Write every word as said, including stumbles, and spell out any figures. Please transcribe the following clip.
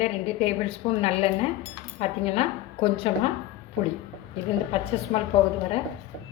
ரெண்டு table spoon நல்லெண்ணெய், பார்த்திங்கன்னா கொஞ்சமாக புளி. இது இந்த பச்சை ஸ்மெல் போகுது வர.